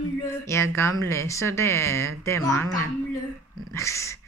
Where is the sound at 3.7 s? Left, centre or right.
Centre.